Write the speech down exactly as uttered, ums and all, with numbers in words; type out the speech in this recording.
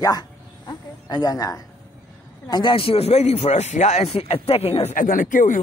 Yeah. Okay. And then, uh, and then she was waiting for us, yeah, and she attacking us. I'm gonna kill you.